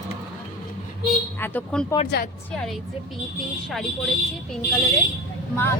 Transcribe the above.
এতক্ষণ পর যাচ্ছি। আর এই যে পিঙ্ক পিঙ্ক শাড়ি পরেছি, পিঙ্ক কালারের। মা।